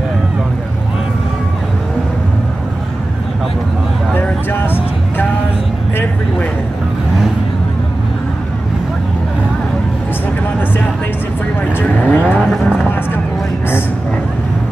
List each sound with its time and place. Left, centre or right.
4.1 s vehicle: left
11.8 s vehicle: left
12.4 s vehicle: centre